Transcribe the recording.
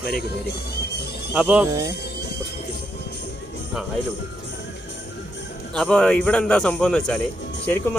Very good, very good. അപ്പോൾ അതിലുണ്ട്. അപ്പോൾ ഇവിടെ എന്താ സംഭവം എന്ന് വെച്ചാൽ ശരിക്കും.